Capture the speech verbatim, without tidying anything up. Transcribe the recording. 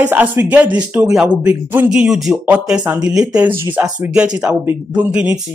As we get the story, I will be bringing you the hottest and the latest gist. As we get it, I will be bringing it to